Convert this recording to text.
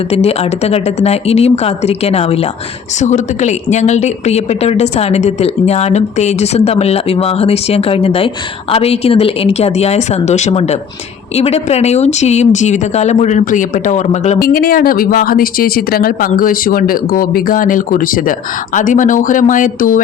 ജീവിതത്തിന്റെ അടുത്ത ഘട്ടത്തിനായി ഇനിയും കാത്തിരിക്കാനാവില്ല. സുഹൃത്തുക്കളെ, ഞങ്ങളുടെ പ്രിയപ്പെട്ടവരുടെ സാന്നിധ്യത്തിൽ ഞാനും തേജസും തമ്മിലുള്ള വിവാഹ നിശ്ചയം കഴിഞ്ഞതായി അറിയിക്കുന്നതിൽ എനിക്ക് അതിയായ സന്തോഷമുണ്ട്. ഇവിടെ പ്രണയവും ചിരിയും ജീവിതകാലം മുഴുവൻ പ്രിയപ്പെട്ട ഓർമ്മകളും. ഇങ്ങനെയാണ് വിവാഹ നിശ്ചയ ചിത്രങ്ങൾ പങ്കുവച്ചുകൊണ്ട് ഗോപിക അനിൽ കുറിച്ചത്. അതിമനോഹരമായ.